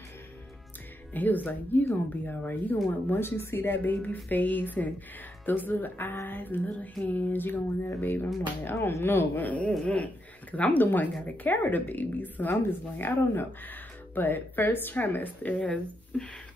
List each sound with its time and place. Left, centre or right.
1.1 s speech: left
3.2 s speech: left
3.7 s speech: left
5.4 s speech: left
9.4 s a man's voice: left
16.1 s a sound: left